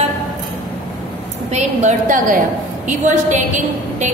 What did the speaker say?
Pen बढ़ता गया। He was taking.